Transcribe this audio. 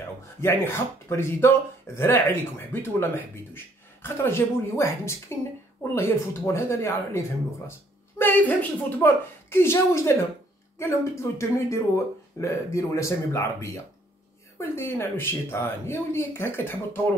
يعني حط président ذراع عليكم، حبيتوا ولا ما حبيتوش. خاطر جابوا لي واحد مسكين، والله يا ال football هذا اللي يفهم له خلاص، ما يفهمش ال football. كي جا واش دار لهم؟ قال لهم بدلوا ال tenue، ديروا الاسامي بالعربية. يا ولدي نعلو الشيطان، يا ولدي هكا تحبوا تطوروا.